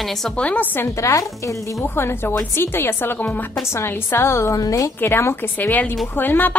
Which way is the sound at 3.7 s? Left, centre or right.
Left.